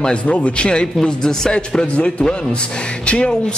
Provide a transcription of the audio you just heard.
Mais novo, eu tinha aí meus 17 para 18 anos, tinha um